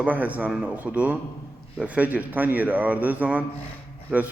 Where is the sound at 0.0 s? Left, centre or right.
Right.